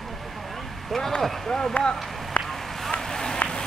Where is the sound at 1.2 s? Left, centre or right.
Centre.